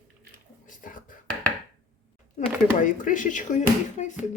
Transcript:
Ось так. Накриваю кришечкою і хай собі.